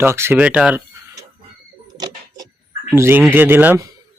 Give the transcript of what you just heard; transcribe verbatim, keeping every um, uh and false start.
ডক্সিভেট আর zinc দিয়ে দিলাম।